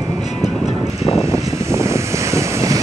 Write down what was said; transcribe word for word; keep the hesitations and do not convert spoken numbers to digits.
(no speech)